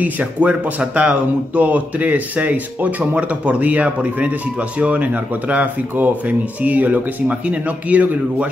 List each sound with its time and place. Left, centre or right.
0.0 s speech: right